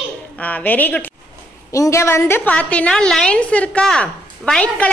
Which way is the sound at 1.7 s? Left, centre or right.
Left.